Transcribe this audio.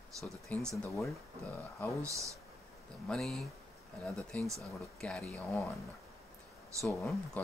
So the things in the world, the house, the money, and other things are going to carry on. So